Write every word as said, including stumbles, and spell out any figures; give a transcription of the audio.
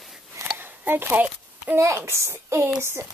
Okay, next is